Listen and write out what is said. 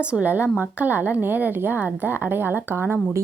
சூழல்ல மக்களால் நேரடியாக அதை அடையாளம் காண முடியும்.